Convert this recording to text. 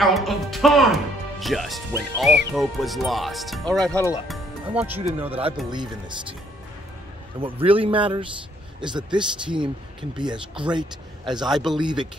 Out of time! Just when all hope was lost. All right, huddle up. I want you to know that I believe in this team. And what really matters is that this team can be as great as I believe it can.